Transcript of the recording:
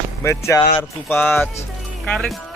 मैं 4, तू 5. का रे?